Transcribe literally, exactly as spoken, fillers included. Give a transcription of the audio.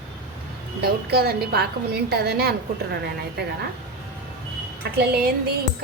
Doubt కాదండి, పాకం ఉంటుందని అనుకుంటున్నాను నేనైతే కదా. అట్లా లేనిది ఇంకా.